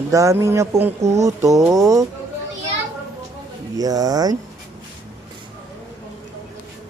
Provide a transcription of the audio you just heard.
Ang dami na pong kuto. Yan.